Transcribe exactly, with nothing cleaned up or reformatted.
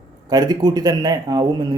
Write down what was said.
കരുതിക്കൂട്ടി തന്നെ ആവുമെന്ന്.